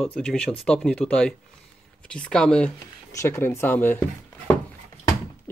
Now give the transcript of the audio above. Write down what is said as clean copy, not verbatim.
90 stopni tutaj. Wciskamy, przekręcamy.